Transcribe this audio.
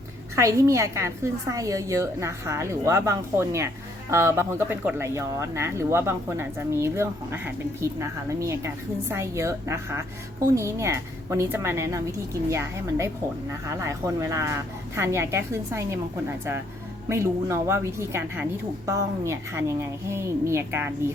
ใครที่มีอาการคลื่นไส้เยอะๆนะคะ หรือว่าบางคนเนี่ยบางคนก็เป็นกรดไหลย้อนนะ หรือว่าบางคนอาจจะมีเรื่องของอาหารเป็นพิษนะคะ และมีอาการคลื่นไส้เยอะนะคะ พวกนี้เนี่ยวันนี้จะมาแนะนำวิธีกินยาให้มันได้ผลนะคะ หลายคนเวลาทานยาแก้คลื่นไส้เนี่ยบางคนอาจจะไม่รู้เนาะว่าวิธีการทานที่ถูกต้องเนี่ยทานยังไงให้มีอาการดี